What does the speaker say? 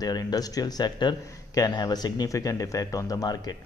Their industrial sector can have a significant effect on the market.